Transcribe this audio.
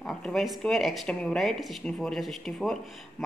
After y square, x term you write 16 4 is 64.